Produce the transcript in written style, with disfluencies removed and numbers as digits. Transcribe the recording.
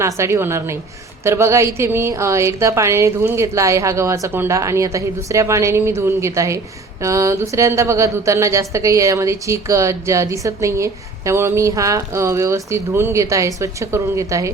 नासाडी होणार नाही. तर बघा, इथे मी एकदा पाण्याने धुवून घेतला आहे हा गव्हाचा कोंडा आणि आता हे दुसऱ्या पाण्याने मी धुवून घेत आहे. दुसऱ्यांदा बघा धुताना जास्त काही यामध्ये चीक दिसत नाही आहे, त्यामुळं मी हा व्यवस्थित धुवून घेत आहे, स्वच्छ करून घेत आहे.